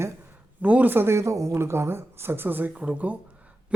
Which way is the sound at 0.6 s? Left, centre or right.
Right.